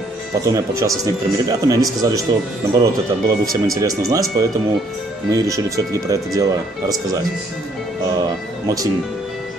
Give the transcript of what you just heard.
Потом я пообщался с некоторыми ребятами, они сказали, что, наоборот, это было бы всем интересно знать, поэтому мы решили все-таки про это дело рассказать. Максим.